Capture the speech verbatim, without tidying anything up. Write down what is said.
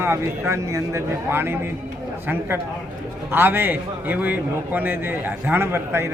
આ વિસ્તારની અંદર જે પાણીની સંકટ આવે એવી લોકોને જે અજાણ વર્તાઈ.